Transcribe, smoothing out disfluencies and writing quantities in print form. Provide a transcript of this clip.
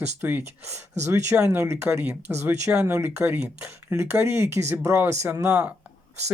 Стоїть? Звичайно, лікарі, звичайно, лікарі. Лікарі, які зібралися на